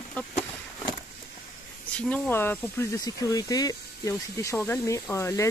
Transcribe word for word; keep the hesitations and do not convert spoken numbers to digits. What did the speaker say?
Hop. Sinon, euh, pour plus de sécurité, il y a aussi des chandelles, mais euh, L E D.